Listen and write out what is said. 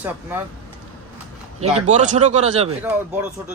আপনার এটা কি বড় ছোট করা যাবে? এটা বড় ছোট।